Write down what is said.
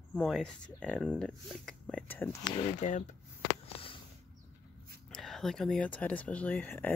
moist and like my tent is really damp, like on the outside especially.